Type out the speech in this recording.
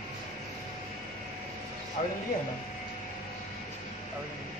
आवेदन दिए है ना? आवेदन।